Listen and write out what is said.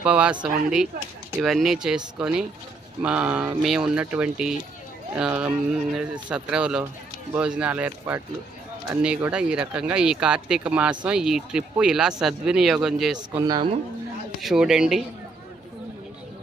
ఉపవాసం ఉండి ఇవన్నీ చేసుకొని మేము ఉన్నటువంటి సత్రంలో భోజనాల ఏర్పాట్లు అన్నీ కూడా ఈ రకంగా ఈ కార్తీక మాసం ఈ ట్రిప్పు ఇలా సద్వినియోగం చేసుకున్నాము. చూడండి.